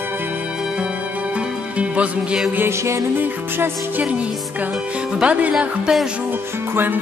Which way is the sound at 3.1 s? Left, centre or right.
Right.